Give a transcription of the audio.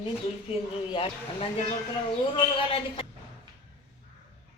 దులిపిండ్రు. లంజ కొడుకుల ఊరోళ్ళు కదా.